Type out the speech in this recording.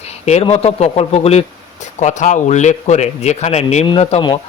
এর মতো প্রকল্পগুলির কথা উল্লেখ করে, যেখানে নিম্নতম